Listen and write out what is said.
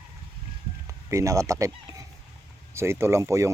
Pinakatakip. So ito lang po yung